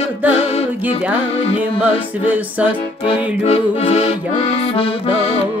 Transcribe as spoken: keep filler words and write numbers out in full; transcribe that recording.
Gyvenimas visas iliuzija sudaužo.